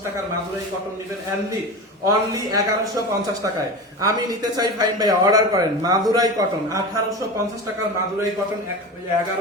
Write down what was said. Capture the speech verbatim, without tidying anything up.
টাকার মাদুরাই কটন নেবেন only only এগারোশো পঞ্চাশ টাকায়। আমি নিতে চাই ফাহিম ভাই, অর্ডার করেন। মাদুরাই কটন, আঠারোশো পঞ্চাশ টাকার মাদুরাই কটন এগারো।